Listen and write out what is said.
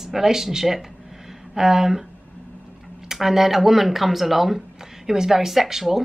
relationship. And then a woman comes along who is very sexual.